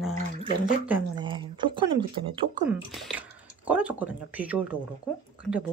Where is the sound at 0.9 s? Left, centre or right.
Centre.